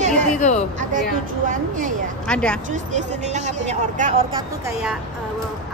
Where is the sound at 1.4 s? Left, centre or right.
Right.